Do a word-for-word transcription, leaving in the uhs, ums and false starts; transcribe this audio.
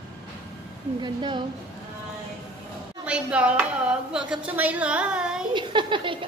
Ang ganda oh. My vlog. Welcome to my life.